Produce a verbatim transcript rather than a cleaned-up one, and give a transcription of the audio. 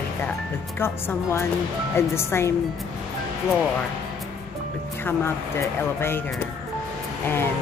That we've got someone in the same floor would come up the elevator and.